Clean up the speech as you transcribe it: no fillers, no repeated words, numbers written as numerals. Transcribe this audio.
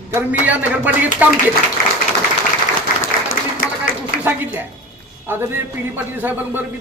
कारण मी या नगरपालिकेत काम केलं. आता त्यांनी तुम्हाला काही गोष्टी सांगितल्या. आदरणीय PD Patil साहेबांबरोबर मी.